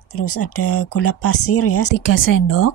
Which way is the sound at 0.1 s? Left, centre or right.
Left.